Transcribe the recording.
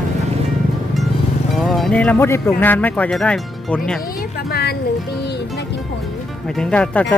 อ๋ออันนี้ละมุดที่ปลูกนานไหมกว่าจะได้ผลเนี่ย นี้ประมาณ1 ปีได้กินผล หมายถึงถ้า